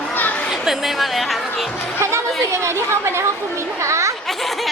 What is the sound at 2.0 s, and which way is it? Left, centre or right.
Speech, right.